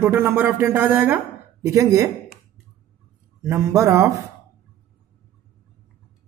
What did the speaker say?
Total number of tent आ जाएगा। लिखेंगे number of.